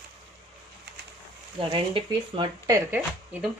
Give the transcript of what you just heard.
இதில் 2 பீஸ் மட்டும் இருக்குது. இதுவும்.